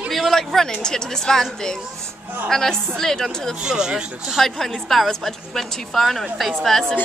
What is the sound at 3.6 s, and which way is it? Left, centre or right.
Speech, centre.